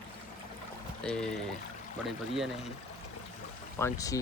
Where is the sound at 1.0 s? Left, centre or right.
Centre.